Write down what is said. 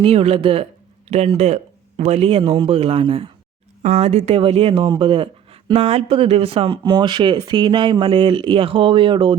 ഇനിയുള്ളത് 2 വലിയ നോമ്പുകളാണ്. ആദ്യത്തെ വലിയ നോമ്പ് 40 ദിവസം മോശെ സീനായ് മലയിൽ യഹോവയോട്.